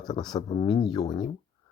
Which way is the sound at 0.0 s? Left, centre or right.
Centre.